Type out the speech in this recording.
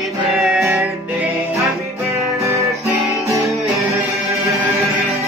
Birthday, happy birthday to you.